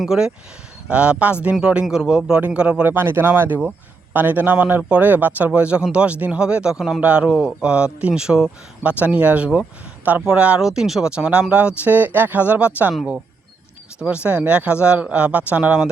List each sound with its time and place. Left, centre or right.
0.0 s speech: centre
2.8 s speech: right
10.6 s speech: centre; by 12.9 s right
14.0 s speech: centre